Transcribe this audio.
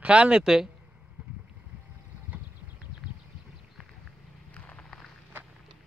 Χάνεται.